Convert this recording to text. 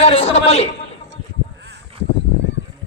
గారు ఇసుకపల్లి.